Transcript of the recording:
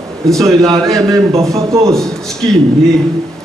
An sawi lar em em Bafacos scheme hi.